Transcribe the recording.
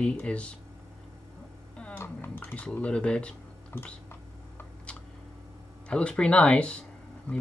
Is I'm going to increase a little bit. Oops. That looks pretty nice.